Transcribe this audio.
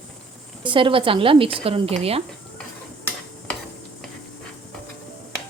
सर्व चांगलं मिक्स करून घेऊया.